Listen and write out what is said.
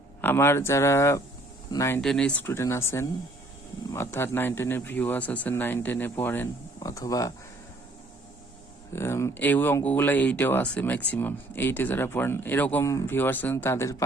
আমার যারা 9-10-এর স্টুডেন্ট আছেন, অর্থাৎ 9-10-এর ভিউয়ার্স আছেন, 9-10-এ পড়েন, অথবা এই অঙ্কগুলো এইটেও আছে ম্যাক্সিমাম, এইটে যারা পড়েন এরকম ভিউয়ার্স আছেন, তাদের।